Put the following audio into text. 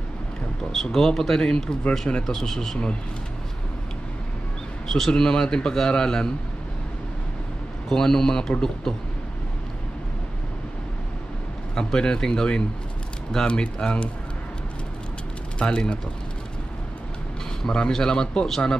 Yan po. So gawa pa tayo ng improved version nito sa susunod. Susunod naman natin pag-aaralan kung anong mga produkto ang pwede natin gawin gamit ang tali na to. Maraming salamat po. Sana